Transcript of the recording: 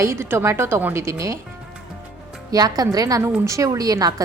5 tomato ತೊಗೊಂಡಿದ್ದೀನಿ. ಯಾಕಂದರೆ ನಾನು ಹುಣಸೆ ಹುಳಿ ಏನು.